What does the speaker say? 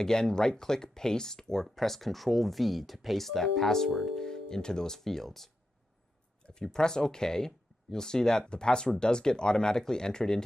Again, right-click paste or press Control V to paste that password into those fields. If you press OK, you'll see that the password does get automatically entered into